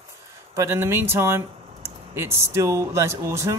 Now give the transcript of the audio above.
But in the meantime, it's still late autumn.